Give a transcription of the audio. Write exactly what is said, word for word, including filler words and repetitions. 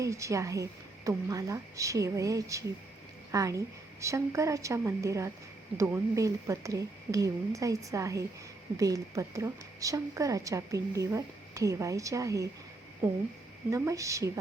द्यायची आहे तुम्हाला शेवयाची आणि शंकराच्या मंदिरात दोन बेलपत्रे घेऊन जायचं आहे. बेलपत्र शंकराच्या पिंडीवर ठेवायचे आहे. ओम नमः शिवाय.